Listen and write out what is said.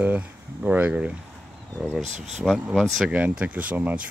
Gregory Roberts, once again, thank you so much.